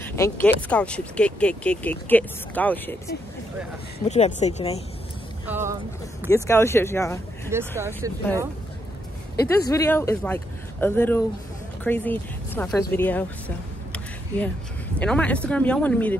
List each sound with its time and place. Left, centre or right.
0.0 s speech: centre
4.1 s speech: left
5.5 s speech: centre
6.2 s speech: centre
7.5 s speech: centre
9.5 s speech: centre
15.0 s speech: centre